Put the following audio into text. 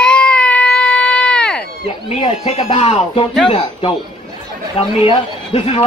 Yeah, Mia, take a bow. Don't do that. Don't. Now, Mia, this is